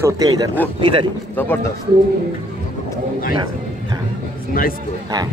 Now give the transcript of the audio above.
होते हैं इधर इधर ही। जबरदस्त, नाइस। हाँ। हाँ।